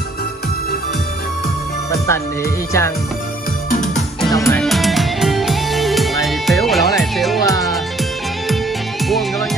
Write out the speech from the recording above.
Phân tần thì y chang cái dòng này. Này phếu của nó này, phếu vuông các bác.